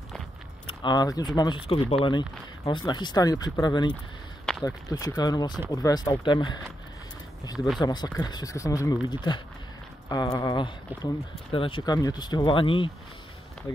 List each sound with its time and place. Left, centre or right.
0.7 s speech: centre
7.5 s speech: centre
7.8 s speech: centre